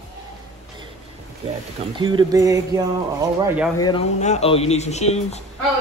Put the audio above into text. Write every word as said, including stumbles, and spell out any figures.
Got the computer bag, y'all. All right, y'all head on out. Oh, you need some shoes? Oh,